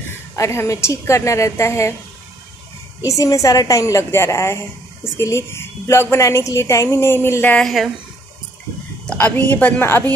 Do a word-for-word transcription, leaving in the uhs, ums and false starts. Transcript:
और हमें ठीक करना रहता है। इसी में सारा टाइम लग जा रहा है, उसके लिए ब्लॉग बनाने के लिए टाइम ही नहीं मिल रहा है। तो अभी ये बदमा अभी।